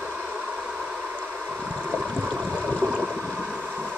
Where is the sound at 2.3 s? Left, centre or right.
Left.